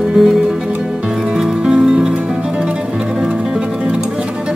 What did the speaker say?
(no speech)